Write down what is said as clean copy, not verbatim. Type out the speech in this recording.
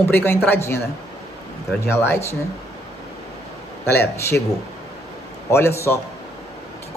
Comprei com a entradinha, né? Entradinha light, né? Galera, chegou. Olha só. Que